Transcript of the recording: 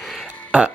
A